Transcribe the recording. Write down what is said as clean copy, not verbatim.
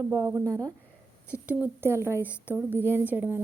బాగున్నారా? చిట్టి ముత్యాల రైస్తో బిర్యానీ చేయడం ఎలా?